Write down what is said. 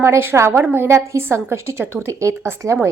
श्रावण महिन्यात ही संकष्टी चतुर्थी येत असल्यामुळे.